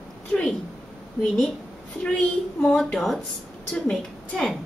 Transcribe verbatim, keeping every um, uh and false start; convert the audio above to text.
three. We need three more dots to make ten.